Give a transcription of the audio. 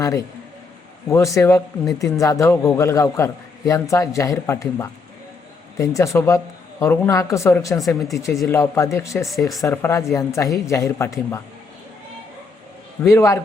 गोसेवक नितीन जाधव गोगलगावकर यांचा जाहीर पाठिंबा. त्यांच्यासोबत रुग्ण हक्क संरक्षण समितीचे जिल्हा उपाध्यक्ष शेख सरफराज यांचाही जाहीर पाठिंबा. वीर.